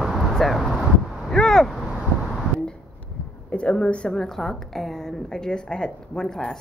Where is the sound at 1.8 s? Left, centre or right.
Centre.